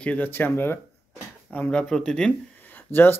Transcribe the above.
দেখিয়ে যাচ্ছি আমরা প্রতিদিন। জাস্ট।